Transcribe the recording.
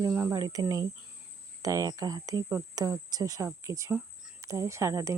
মা বাড়িতে নেই, তাই একা হাতেই করতে হচ্ছে সব কিছু। তাই সারাদিন।